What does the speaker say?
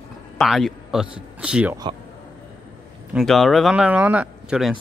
8月29号，那个瑞芳的呢，9点。